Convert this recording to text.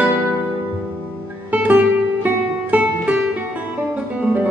(no speech)